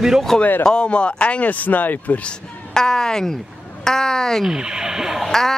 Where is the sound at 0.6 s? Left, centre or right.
Left.